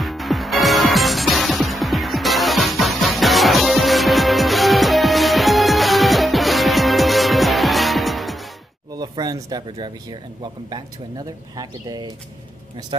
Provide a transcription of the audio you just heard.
Hello friends, Dapper Driver here, and welcome back to another Pack a Day. I'm going to start